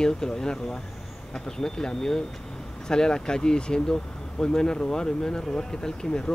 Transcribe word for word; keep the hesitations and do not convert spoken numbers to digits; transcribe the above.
Miedo que lo vayan a robar. La persona que le da miedo sale a la calle diciendo: hoy me van a robar, hoy me van a robar, ¿qué tal que me roben?